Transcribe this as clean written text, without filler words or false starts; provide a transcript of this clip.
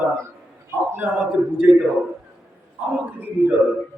আপনি আমাকে বুঝাইতে হবে, আমাকে কি বুঝাবেন?